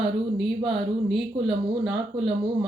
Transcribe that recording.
నీవారు, నీ కులము, నా కులము.